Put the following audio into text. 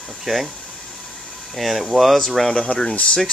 Okay, and it was around 160.